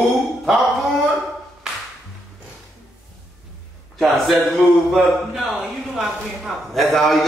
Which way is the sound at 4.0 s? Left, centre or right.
Centre.